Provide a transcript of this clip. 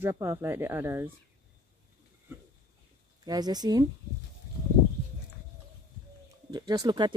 Drop off like the others. Guys, you see him? Just look at